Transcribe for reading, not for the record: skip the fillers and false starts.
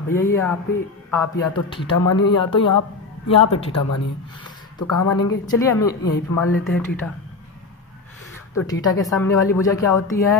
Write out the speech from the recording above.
भैया ये यहाँ पे आप या तो थीटा मानिए या तो यहाँ पे थीटा मानिए। तो कहाँ मानेंगे, चलिए हम यहीं पे मान लेते हैं थीटा। तो थीटा के सामने वाली भुजा क्या होती है?